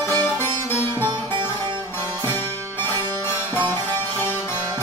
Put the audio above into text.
(no speech)